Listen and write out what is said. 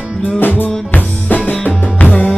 No one to see them cry.